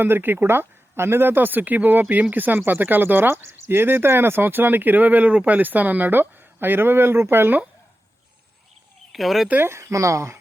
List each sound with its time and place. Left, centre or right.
0.0 s speech: right
9.1 s speech: centre
9.5 s speech: right